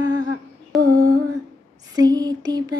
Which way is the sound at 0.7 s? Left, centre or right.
Centre.